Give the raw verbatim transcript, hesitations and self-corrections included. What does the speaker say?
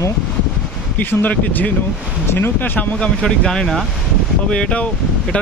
কি সুন্দর একটি ঝিনুক, ঝিনুক না শামুক আমি সঠিক জানি না, তবে এটাও এটা।